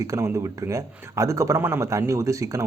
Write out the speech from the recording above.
சிக்கனை வந்து விட்டுருங்க. அதுக்கப்புறமா நம்ம தண்ணி ஊற்றி சிக்கனை.